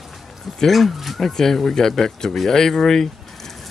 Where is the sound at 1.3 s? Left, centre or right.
Centre.